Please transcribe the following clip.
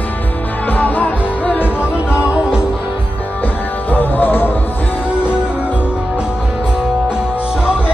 All I really wanna know, won't you show me?